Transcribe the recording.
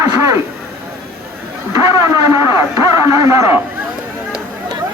ধরো নয় মারো, ধরো নয় মারো।